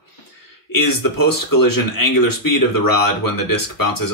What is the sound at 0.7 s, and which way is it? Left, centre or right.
Speech, left.